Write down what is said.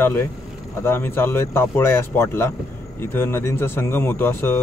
आलोय. आता आम्ही चाललोय तापोळा या स्पॉटला. इथं नदींचा संगम होतो असं.